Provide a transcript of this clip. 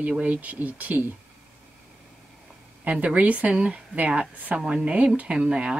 And the reason that someone named him that